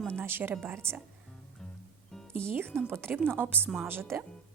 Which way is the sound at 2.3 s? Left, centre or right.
Right.